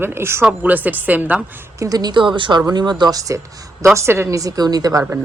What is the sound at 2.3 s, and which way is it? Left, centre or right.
Speech, right.